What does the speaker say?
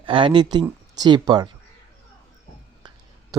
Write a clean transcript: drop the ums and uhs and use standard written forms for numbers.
Anything cheaper?